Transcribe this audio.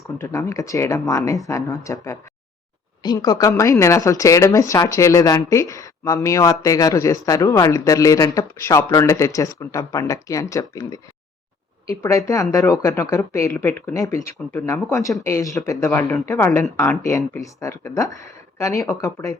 చేసుకుంటున్నాం, ఇంకా చేయడం మానేశాను అని చెప్పారు. ఇంకొక అమ్మాయి నేను అసలు చేయడమే స్టార్ట్ చేయలేదంటే, మమ్మీ అత్తయ్య గారు చేస్తారు, వాళ్ళిద్దరు లేరంటే షాప్లో ఉండే తెచ్చేసుకుంటాం పండక్కి అని చెప్పింది. ఇప్పుడైతే అందరూ ఒకరినొకరు పేర్లు పెట్టుకునే పిలుచుకుంటున్నాము. కొంచెం ఏజ్లో పెద్దవాళ్ళు ఉంటే వాళ్ళని ఆంటీ అని పిలుస్తారు కదా. కానీ ఒకప్పుడైతే.